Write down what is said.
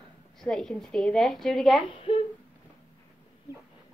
So that you can stay there. Do it again.